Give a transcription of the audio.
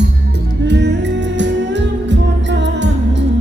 ลืมคนบ้าง